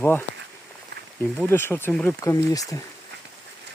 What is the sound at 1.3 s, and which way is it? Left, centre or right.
Speech, centre.